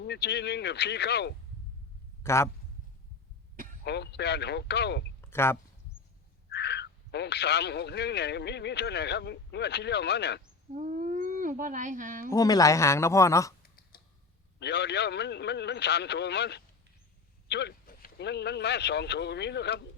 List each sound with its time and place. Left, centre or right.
0.0 s speech: left
2.2 s a man's voice: centre
3.8 s speech: left
5.2 s a sound: centre
6.5 s speech: left
10.8 s speech: right
12.3 s speech: centre
13.9 s a sound: left
14.6 s speech: left